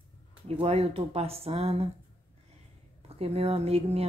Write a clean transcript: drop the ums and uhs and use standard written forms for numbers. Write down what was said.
Igual eu tô passando. Porque meu amigo, minha